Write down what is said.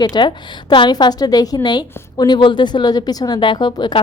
তো আমি ফার্স্টে দেখি নাই, উনি বলতেছিল যে পিছনে দেখো।